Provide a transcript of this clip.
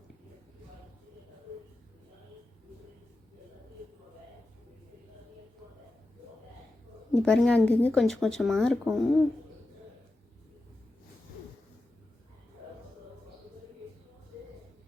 இங்கே பாருங்கள், அங்கங்கே கொஞ்சம் கொஞ்சமாக இருக்கும்.